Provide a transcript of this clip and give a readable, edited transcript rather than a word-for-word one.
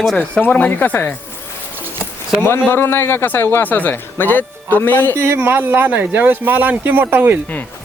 समोर आहे. समोर म्हणजे कसं आहे, मन भरून नाही का कसं आहे, उगा असाच आहे? म्हणजे तुम्ही आणखी ही माल लहान आहे, ज्यावेळेस माल आणखी मोठा होईल.